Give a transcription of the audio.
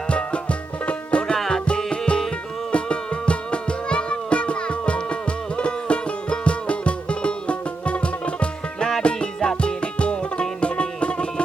ও রাধে গো, নারী জাতির কঠিন রীতি।